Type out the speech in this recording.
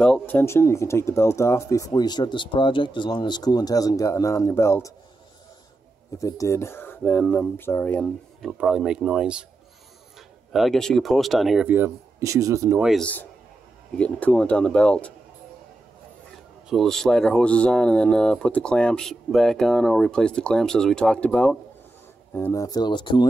Belt tension, you can take the belt off before you start this project, as long as coolant hasn't gotten on your belt. If it did, then I'm sorry, and it'll probably make noise. I guess you could post on here if you have issues with noise. You're getting coolant on the belt. So we'll slide our hoses on and then put the clamps back on, or replace the clamps as we talked about, and fill it with coolant.